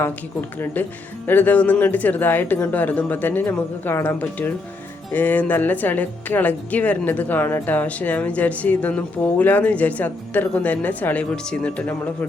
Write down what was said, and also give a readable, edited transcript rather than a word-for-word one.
ആക്കി കൊടുക്കുന്നുണ്ട്. എന്നിട്ട് ഇതൊന്നും ഇങ്ങോട്ട് ചെറുതായിട്ട് ഇങ്ങോട്ട് വരുന്നുമ്പോൾ തന്നെ നമുക്ക് കാണാൻ പറ്റും നല്ല ചളിയൊക്കെ ഇളകി വരുന്നത് കാണട്ടോ. പക്ഷെ ഞാൻ വിചാരിച്ച് ഇതൊന്നും പോകില്ലാന്ന് വിചാരിച്ച് അത്രക്കും തന്നെ ചളി പിടിച്ചിരുന്നിട്ട് നമ്മളെ.